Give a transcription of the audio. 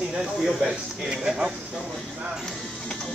Wheelbase.